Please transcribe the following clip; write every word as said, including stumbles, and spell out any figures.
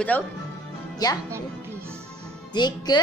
Tahu? Ja? Dikke.